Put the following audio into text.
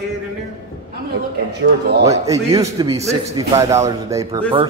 In there? I'm gonna look at I'm sure it's a lot. Well, it used to be $65 a day per person.